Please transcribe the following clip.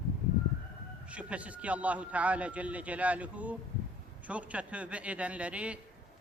Şüphesiz ki Allahu Teala Celle Celaluhu çokça tövbe edenleri.